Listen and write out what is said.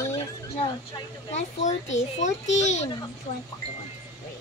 No, not 40, 14, 20, 23.